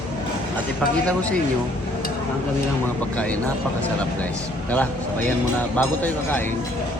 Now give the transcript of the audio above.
At ipakita ko sa inyo ang kanilang mga pagkain. Napakasarap, guys. Tara, sabayan mo na bago tayo kakain.